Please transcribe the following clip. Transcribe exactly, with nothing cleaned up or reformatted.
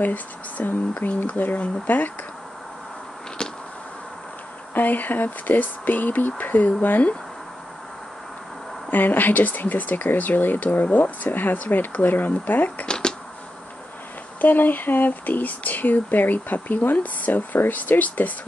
With some green glitter on the back. I have this baby poo one, and I just think the sticker is really adorable. So it has red glitter on the back. Then I have these two berry puppy ones. So first there's this